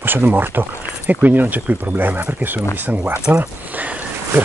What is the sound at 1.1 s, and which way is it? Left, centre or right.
Speech, right.